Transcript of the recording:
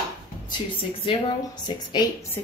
260-68.